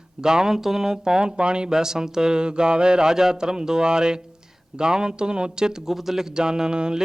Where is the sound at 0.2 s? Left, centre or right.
Centre.